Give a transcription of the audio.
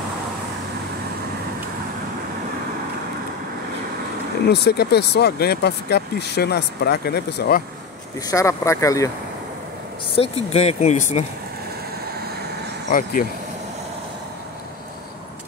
Eu não sei o que a pessoa ganha pra ficar pichando as placas, né, pessoal? Ó, picharam a placa ali, ó. Sei que ganha com isso, né? Ó aqui, ó.